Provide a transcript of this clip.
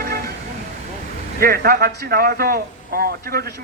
예, 다 같이 나와서 찍어주시면.